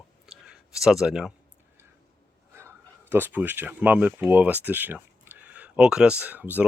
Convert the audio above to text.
wsadzenia. To spójrzcie, mamy połowę stycznia. Okres wzrostu.